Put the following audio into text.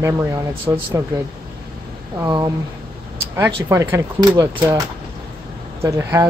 Memory on it, so it's no good. I actually find it kind of cool that it has.